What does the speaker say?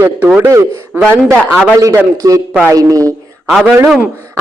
வந்த அவளிடம் கேட்பாய் நீ. அவளும்.